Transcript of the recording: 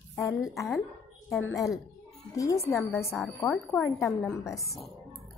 L and ml. These numbers are called quantum numbers.